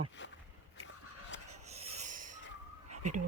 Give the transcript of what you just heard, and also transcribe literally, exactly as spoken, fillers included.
ไปดู